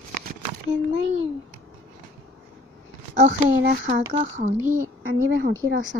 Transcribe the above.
เห็นไหม โอเคนะคะ ก็ของที่อันนี้เป็นของที่เราสั่ง